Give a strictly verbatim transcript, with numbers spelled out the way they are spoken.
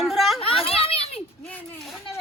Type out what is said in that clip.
বন্ধুরা। আমি আমি আমি।